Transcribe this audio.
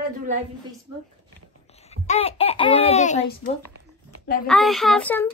Wanna do live in Facebook? You wanna do Facebook? Live in Facebook? I Have some.